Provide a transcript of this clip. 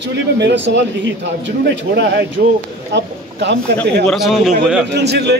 actually में मेरा सवाल यही था, जिन्होंने छोड़ा है, जो अब काम करते हैं,